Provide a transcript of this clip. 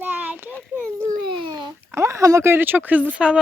Çok hızlı. Ama hamak öyle çok hızlı.